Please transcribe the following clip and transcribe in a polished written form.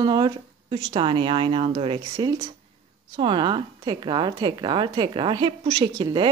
Ör, 3 tane aynı anda ör eksilt. Sonra tekrar tekrar tekrar hep bu şekilde.